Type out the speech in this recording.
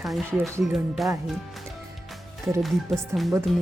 छानशी अशी घंटा आहे. तर दीपस्तंभ तुम्ही.